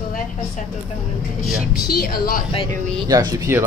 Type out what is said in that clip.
Let her settle down a bit. She pee a lot, by the way. Yeah, she pee a lot.